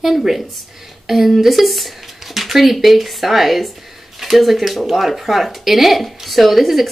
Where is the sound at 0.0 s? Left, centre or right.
Centre.